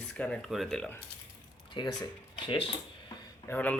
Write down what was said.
Disconnect করে দিলাম, ঠিক আছে, শেষ। এখন আমরা